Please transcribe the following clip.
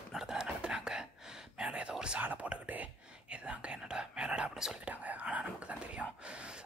நடத்துனாங்க. மேலே ஏதோ ஒரு சாலை போட்டுக்கிட்டு இதுதாங்க என்னடா மேலடா அப்படின்னு சொல்லிக்கிட்டாங்க. ஆனால் நமக்கு தான் தெரியும்.